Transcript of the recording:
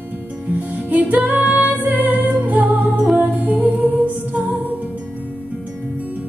He doesn't know what he's done.